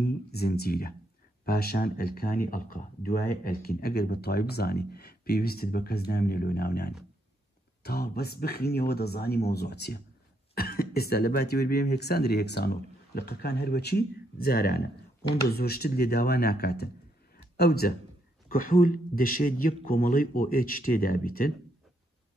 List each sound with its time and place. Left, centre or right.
0.0 s speech: left